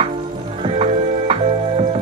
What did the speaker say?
(no speech)